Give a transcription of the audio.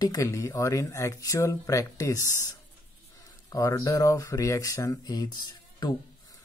Practically or in actual practice, order of reaction is 2.